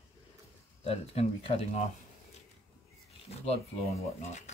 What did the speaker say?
that it's going to be cutting off blood flow and whatnot.